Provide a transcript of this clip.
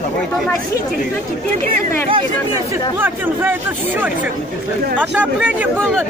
То носитель, то теперь энергия. Каждый месяц платим за этот счетчик. Отопление было.